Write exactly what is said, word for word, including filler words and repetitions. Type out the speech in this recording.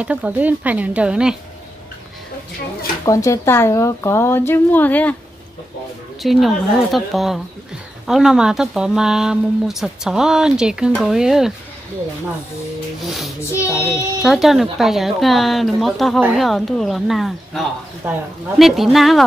Thấp bỏ tôi phải nhận trở này còn chơi tài có chứ mua thế chứ nhung ở thấp bỏ ông nào mà thấp bỏ mà mua mua sạch sạch chỉ cưng cái cho cho được bài giải nó mất tao hậu hay ổn đủ lắm nào nên tí nào.